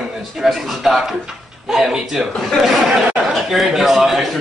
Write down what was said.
This dressed as a doctor. Yeah, me too. Gary, do you see